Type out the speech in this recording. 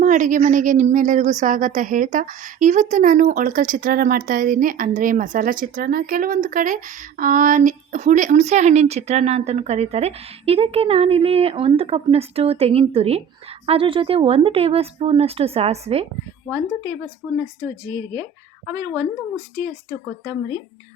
ಅಡುಗೆ ಮನೆಗೆ ನಿಮ್ಮೆಲ್ಲರಿಗೂ ಸ್ವಾಗತ ಹೇಳ್ತಾ ಇವತ್ತು ನಾನು ಒಳಕಲ್ ಚಿತ್ರಾನ್ನ ಮಾಡ್ತಾಯಿದ್ದೀನಿ. ಅಂದರೆ ಮಸಾಲ ಚಿತ್ರಾನ್ನ, ಕೆಲವೊಂದು ಕಡೆ ಹುಣಸೆ ಹಣ್ಣಿನ ಚಿತ್ರಾನ್ನ ಅಂತಲೂ ಕರೀತಾರೆ. ಇದಕ್ಕೆ ನಾನಿಲ್ಲಿ 1 ಕಪ್ನಷ್ಟು ತೆಂಗಿನ ತುರಿ, ಅದ್ರ ಜೊತೆ 1 ಟೇಬಲ್ ಸ್ಪೂನಷ್ಟು ಸಾಸಿವೆ, 1 ಟೇಬಲ್ ಸ್ಪೂನಷ್ಟು ಜೀರಿಗೆ, ಆಮೇಲೆ 1 ಮುಷ್ಟಿಯಷ್ಟು ಕೊತ್ತಂಬರಿ.